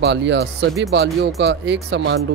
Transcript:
बालियां, सभी बालियों का एक समान रूप।